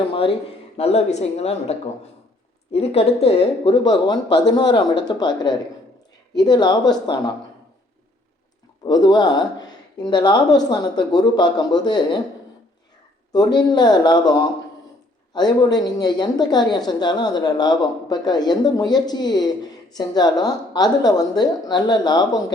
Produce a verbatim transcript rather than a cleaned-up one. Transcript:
மாதிரி நல்ல விஷயங்களாக நடக்கும். இதுக்கடுத்து குரு பகவான் பதினோராம் இடத்தை பார்க்குறாரு. இது லாபஸ்தானம். பொதுவாக இந்த லாபஸ்தானத்தை குரு பார்க்கும்போது தொழிலில் லாபம், அதே போல் நீங்கள் எந்த காரியம் செஞ்சாலும் அதில் லாபம். இப்போ க எந்த முயற்சி செஞ்சாலும் அதில் வந்து நல்ல லாபம்.